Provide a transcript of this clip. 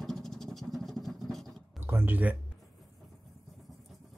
こんな感じで。